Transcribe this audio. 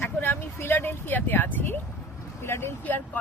এখন আমি ফিলাডেলফিয়াতে আছি। ফিলাডেলফিয়ার।